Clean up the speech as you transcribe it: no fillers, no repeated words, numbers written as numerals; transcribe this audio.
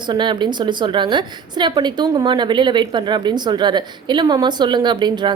சொன்னேன் அப்படின்னு சொல்லி சொல்கிறாங்க. சரி அப்போ நீ தூங்குமா, நான் வெளியில் வெயிட் பண்ணுறேன் அப்படின்னு சொல்கிறாரு. இல்லை மாமா சொல்லுங்க அப்படின்றாங்க.